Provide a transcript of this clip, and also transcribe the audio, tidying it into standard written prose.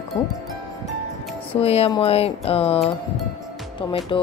ৰাখোঁ। চ' এয়া মই টমেট'।